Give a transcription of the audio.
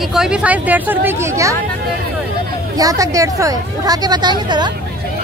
कोई भी साइज 150 रुपये की है क्या? यहाँ तक 150 है। उठा के बताएंगे जरा।